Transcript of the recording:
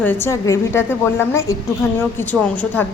হয়েছে। আর গ্রেভিটাতে বললাম না একটুখানিও কিছু অংশ থাকবে।